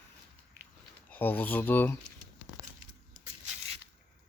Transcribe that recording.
Hovuzudur.